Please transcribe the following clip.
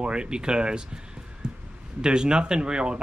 For it because there's nothing real about.